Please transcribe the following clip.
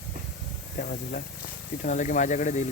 त्या बाजूला. तिथून आलं की माझ्याकडे देईल.